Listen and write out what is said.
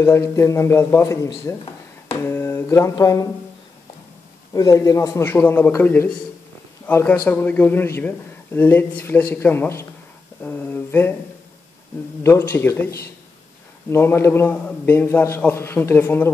Özelliklerinden biraz bahsedeyim size. Grand Prime'ın özelliklerini aslında şuradan da bakabiliriz. Arkadaşlar, burada gördüğünüz gibi LED flash ekran var. Ve 4 çekirdek. Normalde buna benzer Asus'un telefonları